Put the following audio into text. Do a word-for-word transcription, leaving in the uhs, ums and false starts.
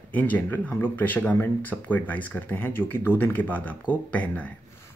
In general हम लोग pressure garment सबको एडवाइस करते हैं जो कि दो दिन के बाद आपको पहनना है।